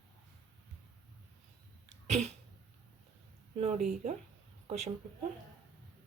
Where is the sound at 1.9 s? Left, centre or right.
Right.